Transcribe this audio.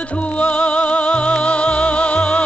Toi.